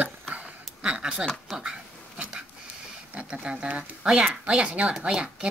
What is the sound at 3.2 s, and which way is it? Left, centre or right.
A woman's voice, right.